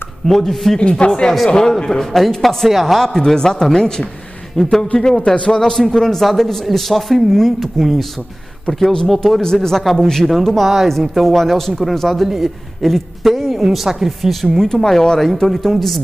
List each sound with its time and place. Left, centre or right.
0.3 s speech: centre
0.7 s speech: left
2.1 s speech: centre
9.0 s speech: centre